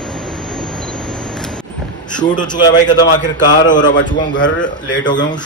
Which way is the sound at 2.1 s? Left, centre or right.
Centre.